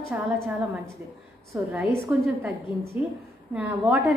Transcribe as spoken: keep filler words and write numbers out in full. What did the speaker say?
చాలా చాలా మంచిది. సో రైస్ కొంచెం తగ్గించి వాటర్.